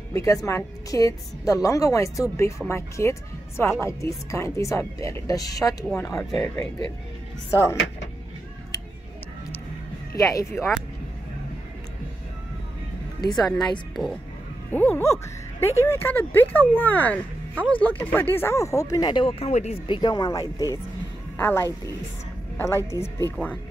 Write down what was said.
Because my kids, the longer one is too big for my kids, so I like these kind. These are better. The short one are very, very good. So yeah, if you are, these are nice bowl. Oh, look, they even got a bigger one. I was looking for this. I was hoping that they will come with this bigger one like this. I like these. I like this big one.